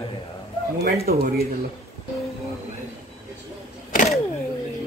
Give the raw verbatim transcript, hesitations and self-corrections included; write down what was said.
Movement तो हो रही है, चलो।